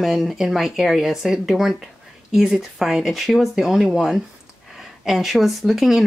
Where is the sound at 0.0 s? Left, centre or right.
Centre.